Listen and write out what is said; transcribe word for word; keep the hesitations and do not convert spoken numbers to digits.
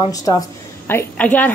Stuff. I, I got